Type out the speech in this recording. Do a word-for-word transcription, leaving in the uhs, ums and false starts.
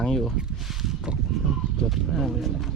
อยู่ จุดมากเลยนะ